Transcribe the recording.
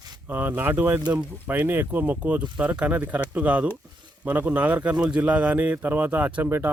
నాటు వైద్యం పైనే ఎక్కువ మక్కువ చూపుతారు, కానీ అది కరెక్ట్ కాదు. మనకు నాగర్ కర్నూలు జిల్లా కానీ తర్వాత అచ్చంపేట.